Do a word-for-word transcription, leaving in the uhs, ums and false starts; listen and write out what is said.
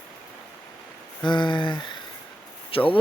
에... 조금.